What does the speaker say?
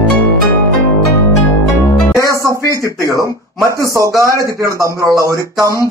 KSFE ചിട്ടികളും മറ്റു സ്വകാര്യ ചിട്ടികളും തമ്മിലുള്ള ഒരു.